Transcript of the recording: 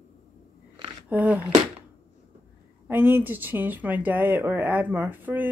Ugh. I need to change my diet or add more fruit.